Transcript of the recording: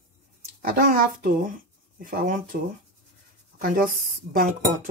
I don't have to. If I want to, I can just bank all.